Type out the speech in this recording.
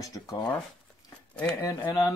The car, and I